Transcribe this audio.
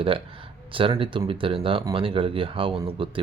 ಚರಂಡಿ ತುಂಬಿದ್ದರಿಂದ ಮನೆಗಳಿಗೆ ಹಾವು ನುಗ್ಗುತ್ತಿವೆ.